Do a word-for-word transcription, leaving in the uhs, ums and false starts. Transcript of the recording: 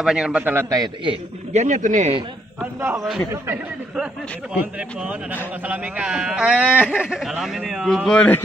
Banyak batalatai itu. Eh, jannya tuh nih. Telepon, telepon, ada kalau salam ikan. Eh. Dalam ini ya. Gugur.